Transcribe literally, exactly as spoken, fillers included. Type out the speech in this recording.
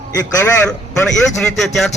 એ cover પણ એ જ રીતે ત્યાંથી.